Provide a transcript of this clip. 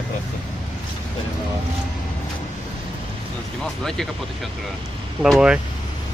Просто соревноваться. Снимался. Давайте я капот еще открою. Давай.